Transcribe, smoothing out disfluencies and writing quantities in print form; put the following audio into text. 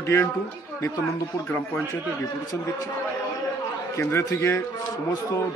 DN2 Nityanandapur গ্রাম পঞ্চায়েতে deputation দিচ্ছি। কেন্দ্র থেকে সমস্ত